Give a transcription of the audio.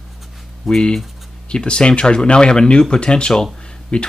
We keep the same charge, but now we have a new potential.